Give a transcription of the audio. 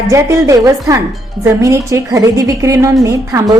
राज्यातील देवस्थान जमिनीची खरेदी विक्री नोंदणी थांबवली.